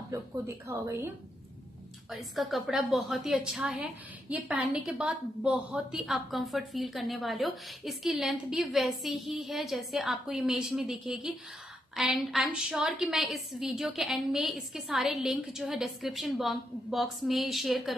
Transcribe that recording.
आप लोग को दिखा होगा ये। और इसका कपड़ा बहुत ही अच्छा है, ये पहनने के बाद बहुत ही आप कंफर्ट फील करने वाले हो। इसकी लेंथ भी वैसी ही है जैसे आपको इमेज में दिखेगी। And I am sure कि मैं इस वीडियो के एंड में इसके सारे लिंक जो है डिस्क्रिप्शन बॉक्स में शेयर करूँ।